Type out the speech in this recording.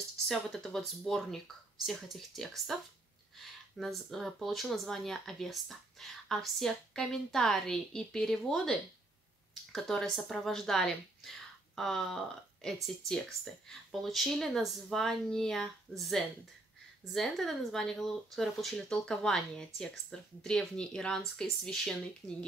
Вся вот этот вот сборник всех этих текстов получил название Авеста. А все комментарии и переводы, которые сопровождали эти тексты, получили название Зенд. Зенд — это название, которое получили толкование текстов древней иранской священной книги.